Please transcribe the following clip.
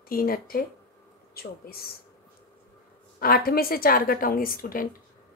3 अट्ठे 24। 8 में से 4 घटाऊंगी स्टूडेंट।